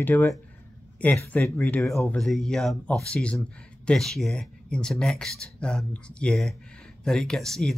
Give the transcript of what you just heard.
Redo it, if they redo it over the off season this year into next year, that it gets either.